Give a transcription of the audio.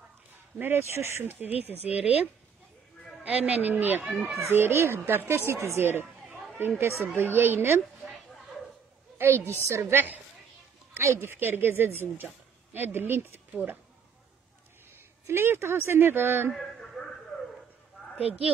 Mi ara tcucfemt di tziri, aman-nni n tziri, heddret-as i tziri. Init-as ḍḍeyya-inem ay d-isserbeḥ, ay d-ifk argaz ad zewǧeɣ. Ad d-llint tewwura. Tella yiwet tɣawsa nniḍen. Tagi.